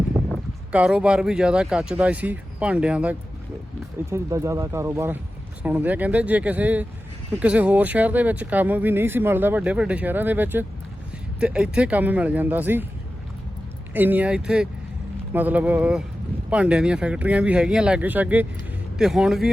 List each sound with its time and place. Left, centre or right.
0.3 s speech: centre
13.9 s speech: centre